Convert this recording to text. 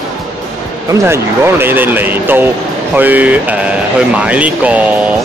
咁就係如果你哋嚟到去買呢個。